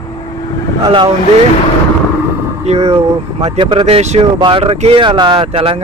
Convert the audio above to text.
అలా ఉంది. ఈ మధ్యప్రదేశ్ బార్డర్కి అలా తెలంగాణ.